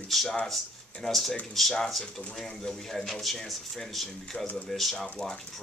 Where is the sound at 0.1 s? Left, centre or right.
Centre.